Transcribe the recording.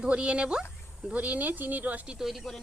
ধরিয়ে নেব, ধরিয়ে নিয়ে চিনির রসটি তৈরি করে।